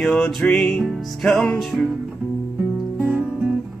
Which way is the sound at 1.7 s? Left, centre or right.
Centre.